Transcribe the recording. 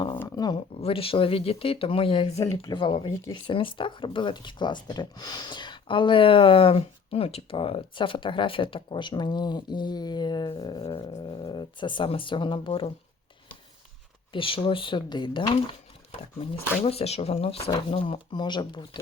Ну, вирішила відійти, тому я їх заліплювала в якихось містах, робила такі кластери. Але, ну, типу, ця фотографія також мені і це саме з цього набору пішло сюди. Да? Так, мені здалося, що воно все одно може бути.